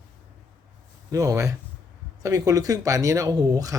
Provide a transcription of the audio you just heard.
นึกออกไหม ถ้ามีคนละครึ่งป่านนี้นะโอ้โห